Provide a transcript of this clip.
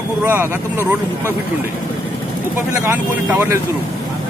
గతంలో రోడ్లు 30 ఫీట్లు ఉండే, 30 ఫీట్లకు ఆనుకొని టవర్లు వెళ్తున్నారు.